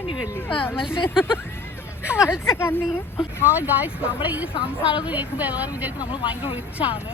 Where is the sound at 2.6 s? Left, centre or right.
Left.